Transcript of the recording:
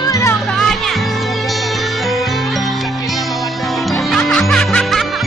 Dong doanya. Sakinah mawaddah.